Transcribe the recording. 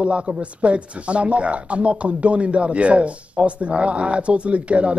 Lack of respect, and I'm not condoning that at all, Austin. I totally get that.